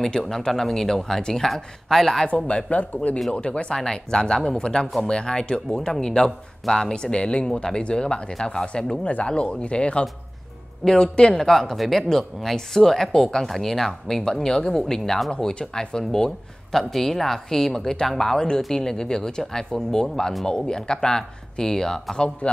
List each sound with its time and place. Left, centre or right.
0.0 s speech: centre
2.2 s speech: left
3.7 s speech: centre
11.3 s speech: centre